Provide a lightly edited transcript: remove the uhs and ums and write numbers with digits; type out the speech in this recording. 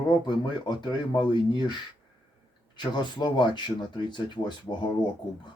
Європи ми отримали, ніж Чехословаччина 38-го року.